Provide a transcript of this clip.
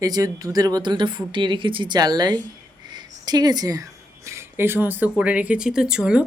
এই যে দুধের বোতলটা ফুটিয়ে রেখেছি জানলায়, ঠিক আছে, এই সমস্ত করে রেখেছি। তো চলো।